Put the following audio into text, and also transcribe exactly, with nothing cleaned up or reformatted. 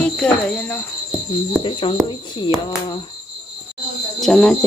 Cơ rồi nó. Ừ, cái trong túi chỉ ờ cho nó.